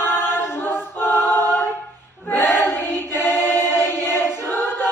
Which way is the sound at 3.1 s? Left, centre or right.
Left.